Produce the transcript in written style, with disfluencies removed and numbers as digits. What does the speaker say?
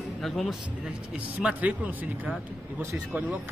Nós vamos se matricula no sindicato e você escolhe o local.